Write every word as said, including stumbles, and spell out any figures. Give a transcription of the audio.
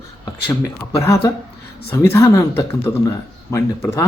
ಅಕ್ಷಮ್ಯ ಅಪರಾಧ. ಸಂವಿಧಾನ ಅಂತಕ್ಕಂಥದ್ದನ್ನು ಮಾನ್ಯ ಪ್ರಧಾನ.